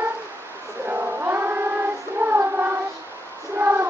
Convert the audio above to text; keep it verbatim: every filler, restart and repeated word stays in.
Zdrowaś, zdrowaś, zdrowaś.